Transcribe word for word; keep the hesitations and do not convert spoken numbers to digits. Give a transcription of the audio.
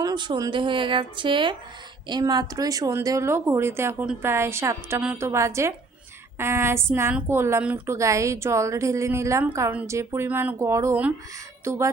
সন্ধে হয়ে গেছে, এইমাত্রই সন্ধে হলো, ঘড়িতে এখন প্রায় সাতটা মতো বাজে। স্নান করলাম, একটু গায়ে জল ঢেলে নিলাম, কারণ যে পরিমাণ গরম। তুবা।